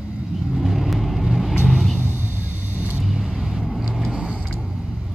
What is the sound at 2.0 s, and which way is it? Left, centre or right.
Vehicle, right.